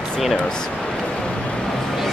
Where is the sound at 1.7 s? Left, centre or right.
Centre.